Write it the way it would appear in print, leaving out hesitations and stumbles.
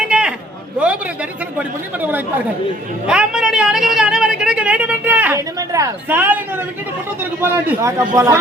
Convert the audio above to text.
கோபுர தரிசனம் கோடி புண்ணியப்பட்ட உழைப்பார்கள். அம்மனுடைய அழகுக்கு அனைவரும் கிடைக்க வேண்டும் என்று சாலைநூரை விட்டுட்டு புட்டத்திற்கு போலாண்டி. போலாம்.